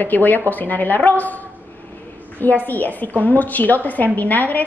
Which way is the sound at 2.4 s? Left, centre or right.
Left.